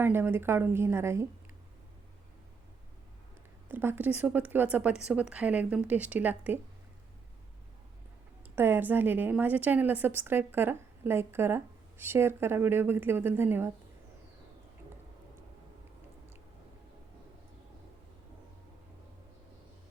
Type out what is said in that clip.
भांड्यामध्ये काढून घेणार आहे. तर भाकरीसोबत किंवा चपातीसोबत खायला एकदम टेस्टी लागते. तयार झालेले आहे. माझ्या चॅनलला सबस्क्राईब करा, लाईक करा, शेअर करा. व्हिडिओ बघितल्याबद्दल धन्यवाद.